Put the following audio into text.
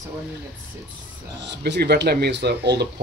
So I mean, it's So basically, wetland means that all the